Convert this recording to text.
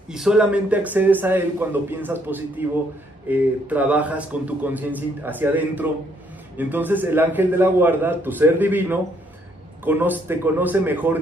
Y solamente accedes a él cuando piensas positivo, trabajas con tu conciencia hacia adentro. Entonces el ángel de la guarda, tu ser divino, te conoce mejor.